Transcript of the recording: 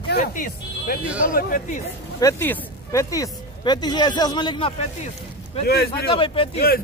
35, 35 बोल भाई, 35 35 35 35, SS में लिखना 35 35 आजा भाई 35।